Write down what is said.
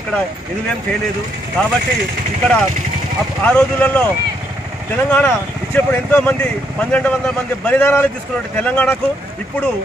ఇక్కడ ఎదురేం చేయలేదు. కాబట్టి ఇక్కడ ఆ రోజులలో తెలంగాణ ఇచ్చేప్పుడు ఎంతో మంది 1200 మంది బలిదానాలు తీసుకున్నట్టు తెలంగాణకు ఇప్పుడు.